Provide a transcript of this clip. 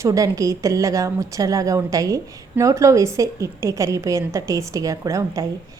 చూడడానికి తెల్లగా ముచ్చలాగా ఉంటాయి. నోట్లో వేస్తే ఇట్టే కరిగిపోయేంత టేస్టీగా కూడా ఉంటాయి.